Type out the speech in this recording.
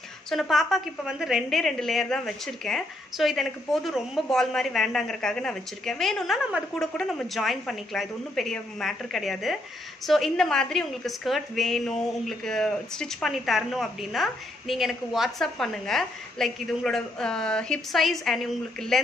So நான் பாப்பாக்கு இப்போ வந்து ரெண்டே ரெண்டு லேயர் தான் வச்சுருக்கேன். ஸோ இது எனக்கு போதும், ரொம்ப பால் மாதிரி வேண்டாங்கிறக்காக நான் வச்சுருக்கேன். வேணும்னா நம்ம அது கூட கூட நம்ம ஜாயின் பண்ணிக்கலாம், இது ஒன்றும் பெரிய மேட்ரு கிடையாது. ஸோ இந்த மாதிரி உங்களுக்கு ஸ்கர்ட் வேணும், உங்களுக்கு ஸ்டிச் பண்ணி தரணும் அப்படின்னா நீங்கள் எனக்கு வாட்ஸ்அப் பண்ணுங்கள். லைக் இது உங்களோட hip size and உங்களுக்கு லென்த்.